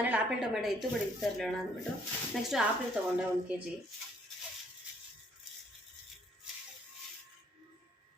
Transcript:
ಮನೇಲಿ apple tomato ಇತ್ತು, but ಇದು ತರಲಿಲ್ಲ ಅಂದ್ಬಿಟ್ಟು ನೆಕ್ಸ್ಟು ಆಪಲ್ ತೊಗೊಂಡೆ 1 kg.